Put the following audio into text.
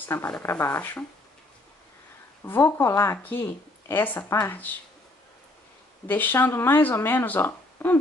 Estampada pra baixo. Vou colar aqui essa parte, deixando mais ou menos, ó, um